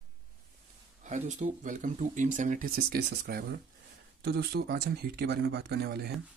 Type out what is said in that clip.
हाय दोस्तों, welcome to M 786 के subscriber. तो दोस्तों आज हम हीट के बारे में बात करने वाले हैं।